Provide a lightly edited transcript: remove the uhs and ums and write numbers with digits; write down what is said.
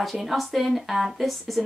Jane Austen, and this is an